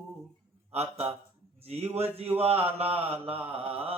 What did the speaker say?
आता जीव जीवाला.